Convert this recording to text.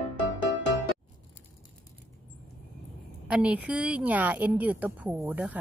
อันนี้คือหญ้าเอ็นยืดตัวผู้เด้อค่ะ